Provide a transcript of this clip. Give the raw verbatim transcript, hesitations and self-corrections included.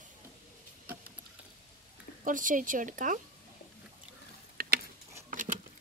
കുറച്ച് ഒഴിച്ച് കൊടുക്കാം.